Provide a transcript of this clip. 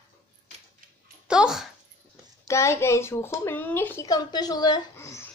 Toch? Kijk eens hoe goed mijn nichtje kan puzzelen.